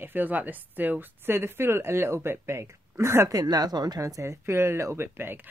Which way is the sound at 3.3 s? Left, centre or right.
Right.